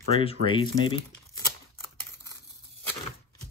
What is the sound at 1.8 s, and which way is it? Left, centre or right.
Crumpling, centre.